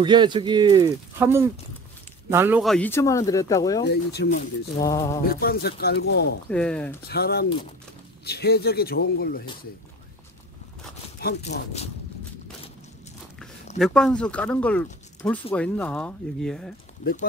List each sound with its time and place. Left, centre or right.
0.0 s speech: centre
3.8 s speech: left
4.7 s speech: centre
5.2 s speech: left
6.5 s speech: centre
7.1 s speech: left
11.1 s speech: left
13.7 s speech: centre
17.0 s speech: left